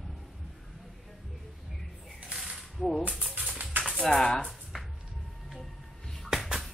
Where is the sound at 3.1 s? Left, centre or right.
Centre.